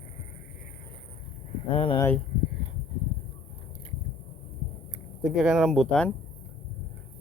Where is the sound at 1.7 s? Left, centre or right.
Left.